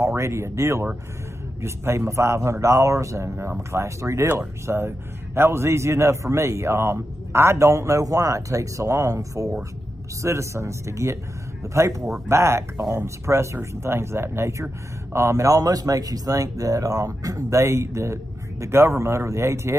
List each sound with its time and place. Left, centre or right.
0.0 s a man's voice: right